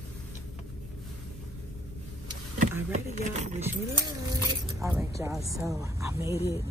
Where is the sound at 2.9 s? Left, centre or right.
Right.